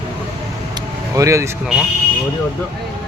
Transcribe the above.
Oreo తీసుకుందామా? Oreo వద్దు.